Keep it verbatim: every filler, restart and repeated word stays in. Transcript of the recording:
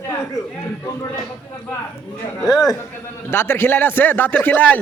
দাঁতের খিলাইল আছে, দাঁতের খিলাইল।